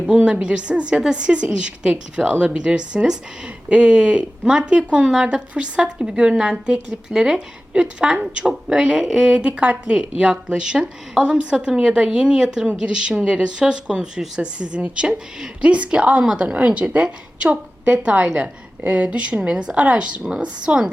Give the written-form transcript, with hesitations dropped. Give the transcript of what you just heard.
Bulunabilirsiniz ya da siz ilişki teklifi alabilirsiniz. Maddi konularda fırsat gibi görünen tekliflere lütfen çok böyle dikkatli yaklaşın. Alım satım ya da yeni yatırım girişimleri söz konusuysa sizin için riski almadan önce de çok detaylı düşünmeniz, araştırmanız son